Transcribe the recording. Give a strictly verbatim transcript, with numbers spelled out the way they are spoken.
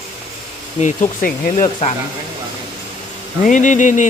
มีทุกสิ่งให้เลือกสรร นี่นี่นี่นี่